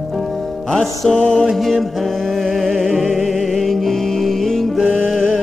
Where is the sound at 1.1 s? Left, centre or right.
Left.